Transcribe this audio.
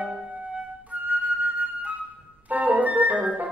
(no speech)